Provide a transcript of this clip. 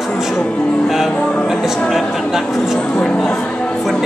Crucial at that crucial point of funding.